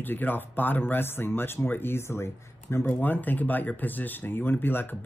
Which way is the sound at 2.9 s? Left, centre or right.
Left.